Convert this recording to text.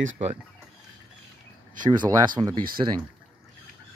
But she was the last one to be sitting.